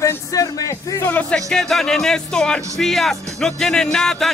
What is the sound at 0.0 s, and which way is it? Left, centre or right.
Music, left.